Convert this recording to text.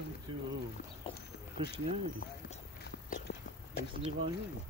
To Christianity. This is about him.